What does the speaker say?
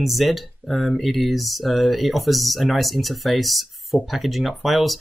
It offers a nice interface for packaging up files.